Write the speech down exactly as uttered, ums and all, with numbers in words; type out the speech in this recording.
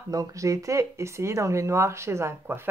Donc j'ai été essayer d'enlever le noir chez un coiffeur.